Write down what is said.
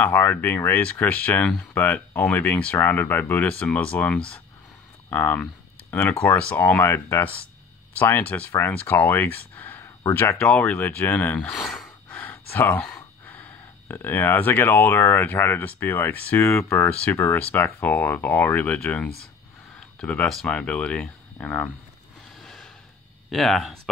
Hard being raised Christian, but only being surrounded by Buddhists and Muslims. And then, of course, all my best scientist friends, colleagues, reject all religion. And so, as I get older, I try to just be like super, super respectful of all religions to the best of my ability. And yeah.